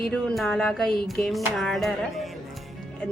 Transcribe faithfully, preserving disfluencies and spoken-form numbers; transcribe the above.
మీరు నాలాగా ఈ గేమ్ని ఆడారా?